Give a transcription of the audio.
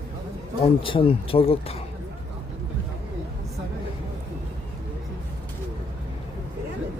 온천 족욕탕.